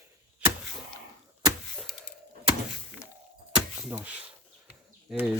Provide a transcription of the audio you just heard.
10. Ei.